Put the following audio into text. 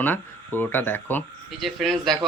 না, পুরোটা দেখো। এই যে ফ্রেন্ডস দেখো।